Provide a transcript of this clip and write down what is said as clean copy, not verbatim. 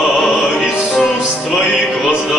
Иисус, твои глаза.